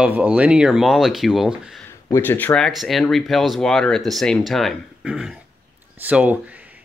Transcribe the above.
Of a linear molecule which attracts and repels water at the same time. So